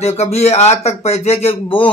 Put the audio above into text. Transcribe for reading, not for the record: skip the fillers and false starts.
कभी आज तक पैसे के मोह।